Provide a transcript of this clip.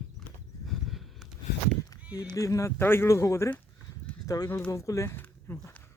ಇಲ್ಲಿ ಇನ್ನು ತೆಳಗಿಳಿದು ಹೋಗೋದ್ರಿ. ತೆಳಗಿಳಿದು ಹೋದ್ಕೂಡ್ಲೆ.